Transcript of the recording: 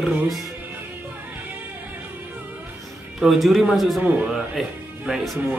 Terus. Oh, juri masuk semua. Naik semua.